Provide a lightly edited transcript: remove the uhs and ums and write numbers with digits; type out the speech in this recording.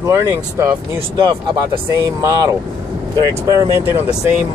Learning stuff, new stuff about the same model. They're experimenting on the same